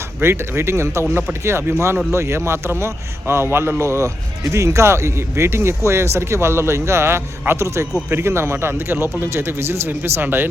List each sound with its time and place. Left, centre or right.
0.2 s a man's voice: right